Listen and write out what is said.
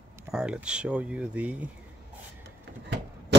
All right, let's show you the